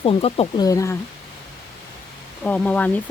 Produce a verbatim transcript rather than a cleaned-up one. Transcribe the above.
ฝนก็ตกเลยนะคะ ก็เมื่อวานนี้